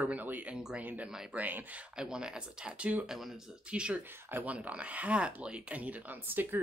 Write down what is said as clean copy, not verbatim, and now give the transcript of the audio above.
Permanently ingrained in my brain. I want it as a tattoo. I want it as a t-shirt. I want it on a hat. Like, I need it on stickers.